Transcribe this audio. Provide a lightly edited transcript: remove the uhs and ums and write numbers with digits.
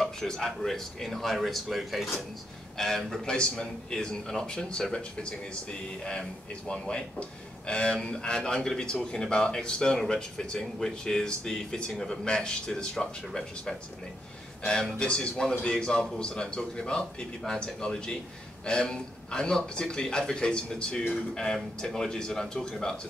Structures at risk in high-risk locations. Replacement isn't an option, so retrofitting is one way. And I'm going to be talking about external retrofitting, which is the fitting of a mesh to the structure retrospectively. This is one of the examples that I'm talking about, PP band technology. I'm not particularly advocating the two technologies that I'm talking about today.